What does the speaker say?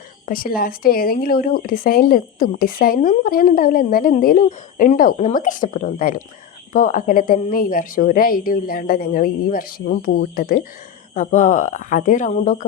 പക്ഷെ ലാസ്റ്റ് ഏതെങ്കിലും ഒരു ഡിസൈനിലെത്തും. ഡിസൈനൊന്നും പറയാനുണ്ടാവില്ല, എന്നാലും എന്തെങ്കിലും ഉണ്ടാവും, നമുക്കിഷ്ടപ്പെടും എന്തായാലും. അപ്പോൾ അങ്ങനെ തന്നെ ഈ വർഷം ഒരു ഐഡിയ ഇല്ലാണ്ടാണ് ഞങ്ങൾ ഈ വർഷവും പൂവിട്ടത്. അപ്പോൾ ആദ്യ റൗണ്ടൊക്കെ.